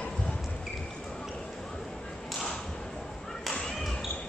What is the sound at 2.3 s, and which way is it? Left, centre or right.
Whip, centre.